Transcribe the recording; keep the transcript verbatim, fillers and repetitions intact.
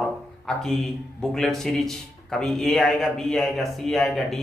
आकी booklet series कभी ए आएगा, बी आएगा, सी आएगा, डी।